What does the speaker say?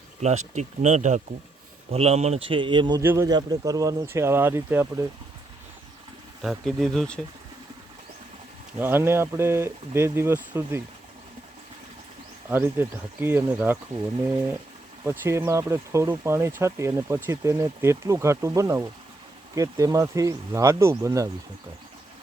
Plastic ન ઢાંકવું. ભલામણ છે એ મુજબ જ આપણે કરવાનું છે. આ રીતે આપણે ઢાંકી દીધું છે. આને આપણે 2 દિવસ સુધી આ રીતે ઢાંકી અને રાખવું અને પછી એમાં આપણે થોડું પાણી છાંટી અને પછી તેને તેટલું ઘાટું બનાવો કે તેમાંથી લાડુ બનાવી શકાય.